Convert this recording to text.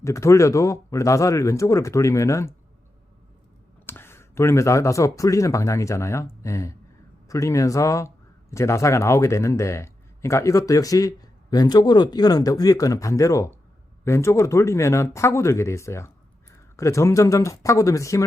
이렇게 돌려도 원래 나사를 왼쪽으로 이렇게 돌리면서 나사가 풀리는 방향이잖아요. 예. 풀리면서 이제 나사가 나오게 되는데, 그러니까 이것도 역시 왼쪽으로, 이거는 근데 위에 거는 반대로 왼쪽으로 돌리면은 파고들게 돼 있어요. 그래 점점점 파고들면서 힘을